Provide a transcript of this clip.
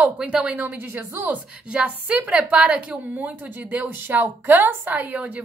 Então, em nome de Jesus, já se prepara que o muito de Deus te alcança aí onde